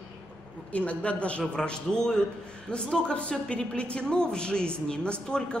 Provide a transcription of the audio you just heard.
Иногда даже враждуют. Настолько все переплетено в жизни, настолько.